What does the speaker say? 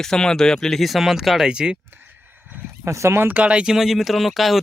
समाध आहे, आपल्याला ही समाध काढायची. आणि समाध काढायची म्हणजे मित्रांनो काय होतं?